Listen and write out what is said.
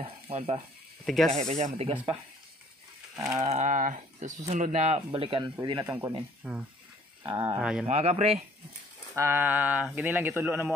Kuan pa. Matigas. Kahit pa siya, matigas pa. Sa susunod na balikan, pwede na tong kunin. Ayan. Mga kapre, gini lang gitulo na mo.